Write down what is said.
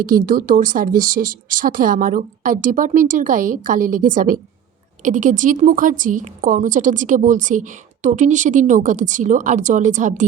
কিন্তু তোর সার্ভিস শেষ, সাথে আমারও, আর ডিপার্টমেন্টের গায়ে কালি লেগে যাবে। এদিকে জিৎ মুখার্জি কর্ণ চ্যাটার্জিকে বলছে, তটিনী সেদিন নৌকাতে ছিল আর জলে ঝাঁপ দিয়ে।